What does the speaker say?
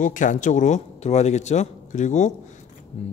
이렇게 안쪽으로 들어와야 되겠죠. 그리고